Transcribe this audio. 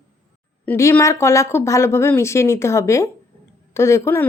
ডিম আর কলা খুব ভালোভাবে মিশিয়ে নিতে হবে। তো দেখুন, আমি